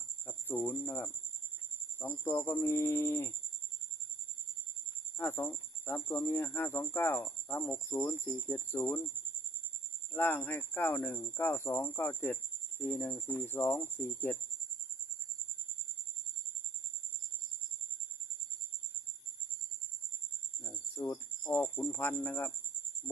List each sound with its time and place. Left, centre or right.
0.3 s speech: centre
5.1 s speech: centre
10.1 s speech: centre
20.6 s speech: centre